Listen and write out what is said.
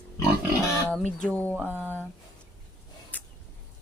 Medyo.